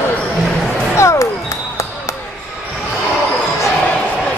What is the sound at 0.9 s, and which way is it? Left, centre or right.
Basketball bounce, left.